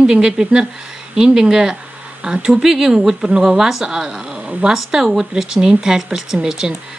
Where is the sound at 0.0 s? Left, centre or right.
Centre.